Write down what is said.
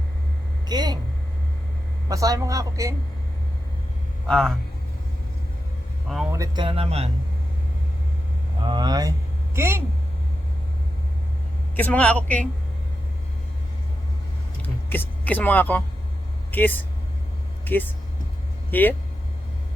King! Masahe mo nga ako, King. Ah. Mangungulit ka na naman. Ay. King! Kiss mo nga ako, King. Kiss, kiss mo nga ako. Kiss. Kiss. Here.